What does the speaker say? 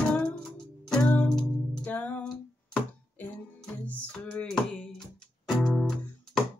Down, down, down in history.